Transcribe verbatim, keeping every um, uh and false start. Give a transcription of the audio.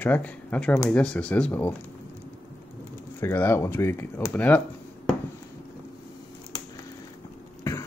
Trek. Not sure how many discs this is, but we'll figure that out once we open it up.